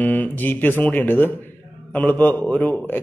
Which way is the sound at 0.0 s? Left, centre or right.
Left.